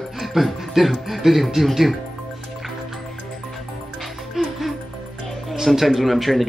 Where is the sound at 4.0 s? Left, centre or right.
Centre.